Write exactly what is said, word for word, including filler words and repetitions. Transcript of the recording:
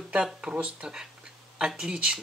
Результат просто отличный.